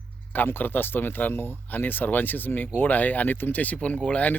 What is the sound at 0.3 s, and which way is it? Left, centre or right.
Speech, left.